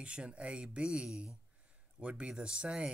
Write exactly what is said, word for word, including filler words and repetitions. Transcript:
A B would be the same.